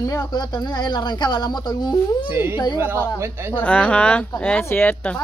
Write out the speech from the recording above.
Miedo que yo tenía, él arrancaba la moto y se iba para Ajá, es cierto.